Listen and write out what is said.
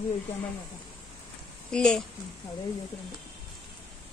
ഇല്ലേ? അവിടെ എഴുതി വെച്ചിട്ടുണ്ട്.